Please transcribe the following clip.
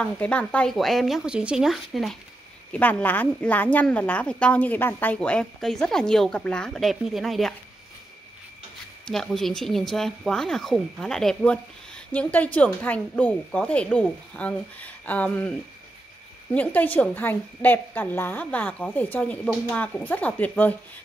Bằng cái bàn tay của em nhé cô chú anh chị nhé. Đây này, cái bàn lá, lá nhăn và lá phải to như cái bàn tay của em. Cây rất là nhiều cặp lá và đẹp như thế này đấy ạ. Dạ, cô chú anh chị nhìn cho em, quá là khủng, quá là đẹp luôn. Những cây trưởng thành đủ, có thể đủ những cây trưởng thành đẹp cả lá và có thể cho những bông hoa cũng rất là tuyệt vời.